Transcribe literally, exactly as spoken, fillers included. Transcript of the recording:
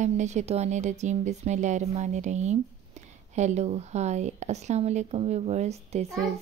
Rajim. Bismillahirrahmanirrahim. Hello, hi, Assalamu alaikum viewers. This is